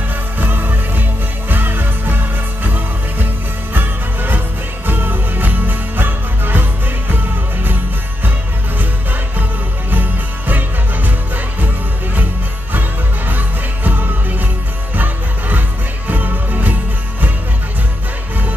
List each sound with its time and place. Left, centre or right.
0.4 s music: right
4.8 s jingle bell: right
9.8 s jingle bell: right
13.3 s music: right